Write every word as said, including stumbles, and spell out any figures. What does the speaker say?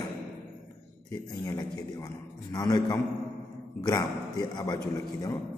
તે અહીંયા લખી દેવાનો. નાનો એકમ ગ્રામ, તે આ બાજુ લખી દેવાનો.